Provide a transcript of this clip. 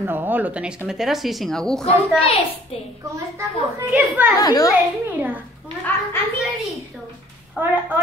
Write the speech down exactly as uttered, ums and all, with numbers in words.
No, lo tenéis que meter así, sin aguja. Con este. Con esta agujerito. Qué fácil Claro. es, mira. Con este agujerito. Ahora, ahora.